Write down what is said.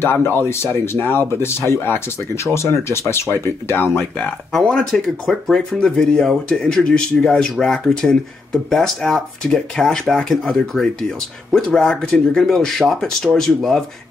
Dive into all these settings now, but this is how you access the control center just by swiping down like that. I want to take a quick break from the video to introduce to you guys Rakuten, the best app to get cash back and other great deals. With Rakuten, you're going to be able to shop at stores you love.